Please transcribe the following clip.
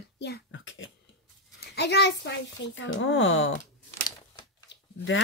Yeah. Okay. I draw a smiley face on. Cool. That.